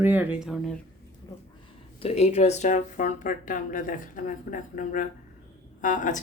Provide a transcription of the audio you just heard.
Rare এই ধরনের। তো এই ড্রেসটা ফ্রন্ট পার্টটা আমরা দেখালাম। এখন আমরা আচ্ছা।